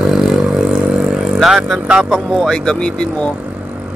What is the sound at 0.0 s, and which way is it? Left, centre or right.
Vehicle, centre.